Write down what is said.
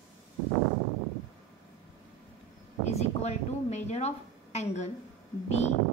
Is equal to measure of angle B.